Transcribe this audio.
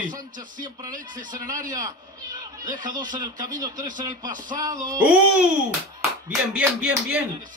Sánchez siempre Alexis en el área. Deja dos en el camino, tres en el pasado. Bien, bien, bien, bien.